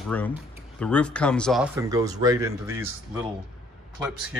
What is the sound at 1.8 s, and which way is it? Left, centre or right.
Speech, centre.